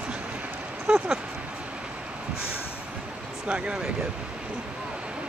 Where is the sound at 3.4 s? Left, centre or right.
Centre.